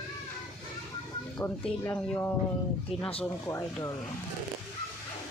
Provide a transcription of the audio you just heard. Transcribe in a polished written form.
Konti lang yung kinason ko, idol.